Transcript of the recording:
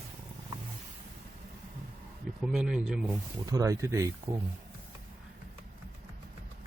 보면은 이제 뭐 auto light 돼 있고.